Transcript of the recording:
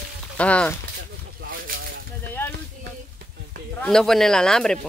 Ajá. No fue en el alambre, pues.